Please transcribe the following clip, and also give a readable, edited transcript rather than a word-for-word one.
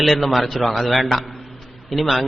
இருந்து மறைச்சிருவாங்க. அது வேண்டாம். இனிமே.